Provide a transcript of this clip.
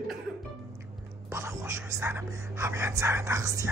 بەڵێ خۆشەویستانم هەموویان چاویان داخستیە.